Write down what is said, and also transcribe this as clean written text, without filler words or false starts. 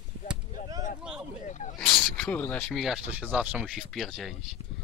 Kurna, śmigacz to się zawsze musi wpierdzielić.